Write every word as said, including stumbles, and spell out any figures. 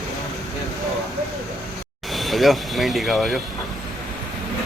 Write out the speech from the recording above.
જો માંડી ખાવા જો.